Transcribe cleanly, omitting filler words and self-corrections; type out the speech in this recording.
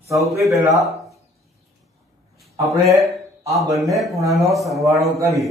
સૌથી પહેલા આપણે આ બંને ખૂણાનો સરવાળો કરીએ.